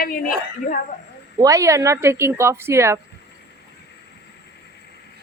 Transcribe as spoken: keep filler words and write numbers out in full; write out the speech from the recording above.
You need you have a Why you are not taking cough syrup?